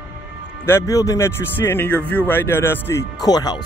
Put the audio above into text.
That building that you're seeing in your view right there, that's the courthouse.